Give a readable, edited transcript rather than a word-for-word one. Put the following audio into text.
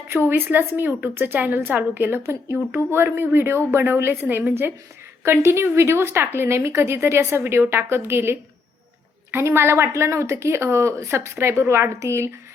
24लाच मी यूट्यूबचं channel चालू केलं, पण यूट्यूबवर मी व्हिडिओ बनवलेच नाही, म्हणजे कंटिन्यू व्हिडिओज टाकले नाही. मी कधीतरी असा व्हिडिओ टाकत गेले आणि मला वाटलं नव्हतं की सबस्क्रायबर वाढतील.